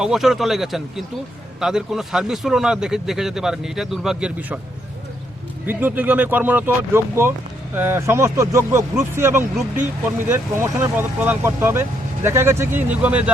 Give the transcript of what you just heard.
অবসরে চলে গেছেন, কিন্তু তাদের কোনো সার্ভিস রুল ওনারা দেখে দেখে যেতে পারেননি। এটা দুর্ভাগ্যের বিষয়। বিদ্যুৎ নিগমে কর্মরত সমস্ত যোগ্য গ্রুপ সি এবং গ্রুপ ডি কর্মীদের প্রমোশনের প্রদান করতে হবে। দেখা গেছে কি নিগমে।